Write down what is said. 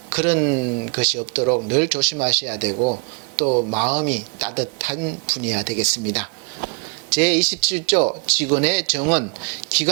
그런 것이 없도록 늘 조심하셔야 되고 또 마음이 따뜻한 분이어야 되겠습니다. 제27조 직원의 정원.